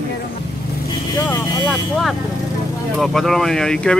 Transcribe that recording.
Yo, a las 4. A las 4 de la mañana. ¿Y qué